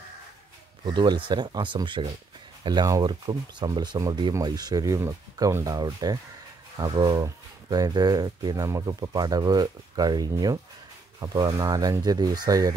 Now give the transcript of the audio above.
പുതുവത്സര ആശംസകൾ. എല്ലാവർക്കും സമ്പൽ സമൃദ്ധിയും ഐശ്വര്യവും ഒക്കെ ഉണ്ടാവട്ടെ. അപ്പോൾ ഇത് പിന്നെ നമുക്കിപ്പോൾ പടവ് കഴിഞ്ഞു. അപ്പോൾ 4-5 ദിവസമായി.